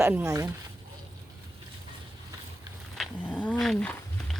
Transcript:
Saan nga yan? Ayan.